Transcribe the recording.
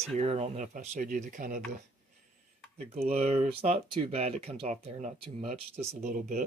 Here, I don't know if I showed you the kind of the glow. It's not too bad. It comes off there, not too much, just a little bit.